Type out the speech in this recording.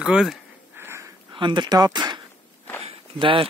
Good on the top there.